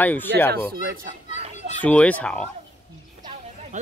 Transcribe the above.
有写无？鼠尾草。鼠尾草。